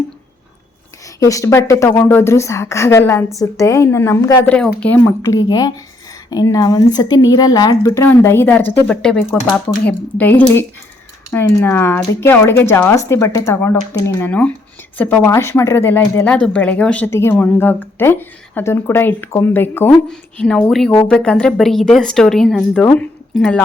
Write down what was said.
ಎಷ್ಟು ಬಟ್ಟೆ ತೊಗೊಂಡೋದ್ರೂ ಸಾಕಾಗಲ್ಲ ಅನಿಸುತ್ತೆ. ಇನ್ನು ನಮಗಾದರೆ ಓಕೆ, ಮಕ್ಕಳಿಗೆ ಇನ್ನು ಒಂದು ಸತಿ ನೀರಲ್ಲಿ ಆಡಿಬಿಟ್ರೆ ಒಂದು 5-6 ಜೊತೆ ಬಟ್ಟೆ ಬೇಕು ಪಾಪುಗೆ ಡೈಲಿ. ಇನ್ನು ಅದಕ್ಕೆ ಅವಳಿಗೆ ಜಾಸ್ತಿ ಬಟ್ಟೆ ತೊಗೊಂಡೋಗ್ತೀನಿ ನಾನು. ಸ್ವಲ್ಪ ವಾಶ್ ಮಾಡಿರೋದೆಲ್ಲ ಇದೆಯಲ್ಲ, ಅದು ಬೆಳಗ್ಗೆ ಅಷ್ಟೊತ್ತಿಗೆ ಒಣಗಾಗುತ್ತೆ, ಅದನ್ನು ಕೂಡ ಇಟ್ಕೊಬೇಕು. ಇನ್ನು ಊರಿಗೆ ಹೋಗ್ಬೇಕಂದ್ರೆ ಬರೀ ಇದೇ ಸ್ಟೋರಿ ನಂದು.